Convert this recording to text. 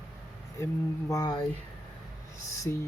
MYC.